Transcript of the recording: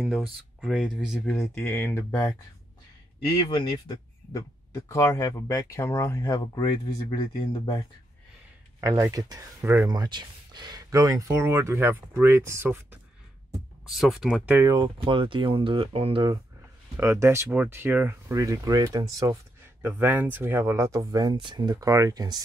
Windows, great visibility in the back. Even if the car have a back camera, you have a great visibility in the back. I like it very much. Going forward, we have great soft material quality on the dashboard here, really great and soft. The vents, we have a lot of vents in the car, you can